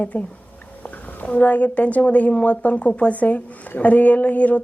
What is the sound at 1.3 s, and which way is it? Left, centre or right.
A woman's voice, left.